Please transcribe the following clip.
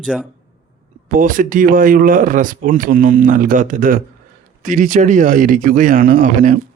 പോസിറ്റീവായുള്ള response ഒന്നും നൽകാത്തത് തിരിച്ചടിയായിരിക്കുകയാണ് അവന്.